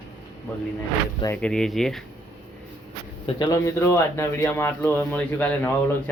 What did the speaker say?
બગડી ના જાય, ટ્રાય કરીએ છીએ. તો ચલો મિત્રો, આજના વિડીયોમાં આટલું. હવે મળીશું કાલે નવા વ્લોગ.